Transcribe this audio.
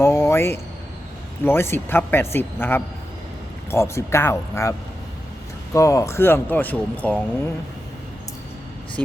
110/80นะครับ ขอบ 19 นะครับ ก็เครื่องก็โฉมของ